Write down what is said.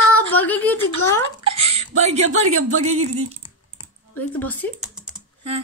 Bug'a girdik lan. Bak yaparken bug'a girdik. Bekle basayım.